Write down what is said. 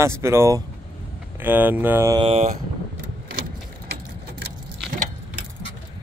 Hospital, and.